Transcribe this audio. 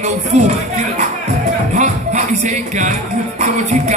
No fool. Get it. Huh? He said he got it. So what you got?